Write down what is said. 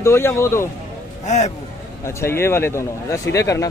दो या वो दो है वो। अच्छा, ये वाले दोनों जरा सीधे करना।